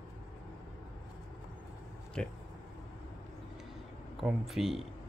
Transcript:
Oke. Comfy.